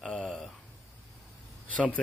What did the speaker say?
Something.